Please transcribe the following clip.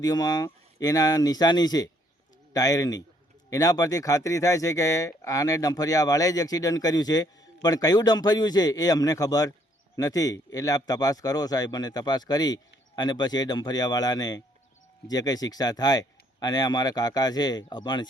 માં એના નિશાની છે ટાયરની, એના પરથી ખાતરી થાય છે કે આને ડમ્ફરિયાવાળાએ જ એક્સિડન્ટ કર્યું છે, પણ કયું ડમ્ફરિયું છે એ અમને ખબર નથી. એટલે આપ તપાસ કરો સાહેબ, અને તપાસ કરી અને પછી એ ડમ્ફરિયાવાળાને જે કંઈ શિક્ષા થાય. અને અમારા કાકા છે અભણ.